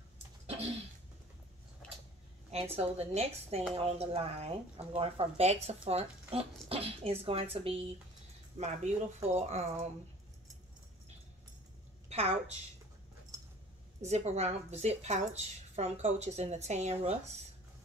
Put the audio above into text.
And so the next thing on the line, I'm going from back to front, is going to be my beautiful pouch, zip around zip pouch from Coaches in the tan rust.